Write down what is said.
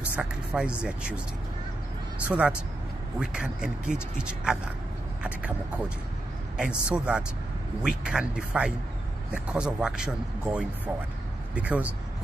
To sacrifice their Tuesday so that we can engage each other at Kamukunji and so that we can define the course of action going forward. Because